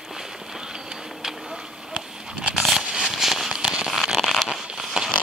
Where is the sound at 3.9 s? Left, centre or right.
Centre.